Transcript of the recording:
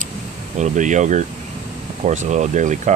A little bit of yogurt, of course a little Daily.